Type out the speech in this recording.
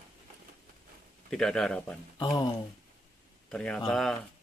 Tidak ada harapan. Oh. Ternyata.